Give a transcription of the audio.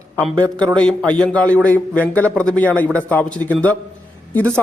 അംബേദ്കറുടെയും അയ്യങ്കാളിയുടെയും വെങ്കല പ്രതിമയാണ് ഇവിടെ സ്ഥാപിച്ചിരിക്കുന്നത്. ഇത്.